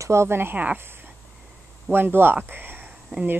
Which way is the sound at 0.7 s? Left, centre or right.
Right.